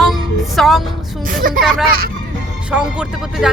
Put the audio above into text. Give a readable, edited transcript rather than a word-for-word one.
Song শুনতে শুনতে আমরা সং করতে করতে।